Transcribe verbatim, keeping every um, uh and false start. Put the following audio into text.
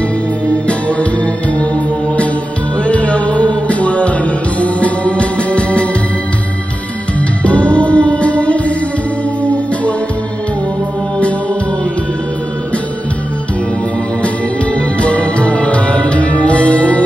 我我要还我，不管我，我还我。